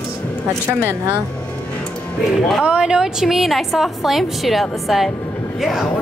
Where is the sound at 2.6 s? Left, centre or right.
Centre.